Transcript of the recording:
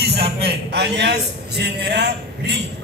Isabelle, alias Général Lee.